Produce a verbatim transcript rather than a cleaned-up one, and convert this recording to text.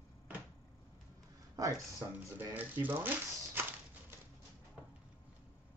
All right, Sons of Anarchy bonus.